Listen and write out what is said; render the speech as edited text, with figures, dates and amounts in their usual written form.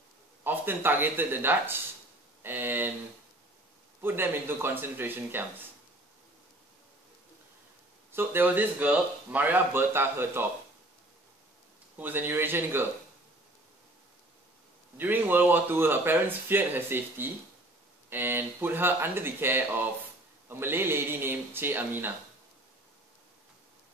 Often targeted the Dutch and put them into concentration camps. So there was this girl, Maria Bertha Hertogh, who was an Eurasian girl. During World War II, her parents feared her safety and put her under the care of a Malay lady named Che Amina.